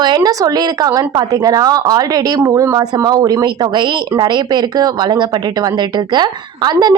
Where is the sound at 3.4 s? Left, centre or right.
Right.